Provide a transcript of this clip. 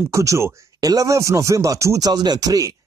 Cudjoe, 11th November 2003.